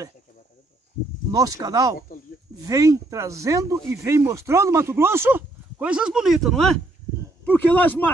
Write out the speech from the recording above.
Nosso canal vem trazendo e vem mostrando Mato Grosso coisas bonitas, não é? Porque nós